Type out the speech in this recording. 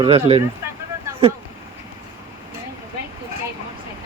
રસ લઈને.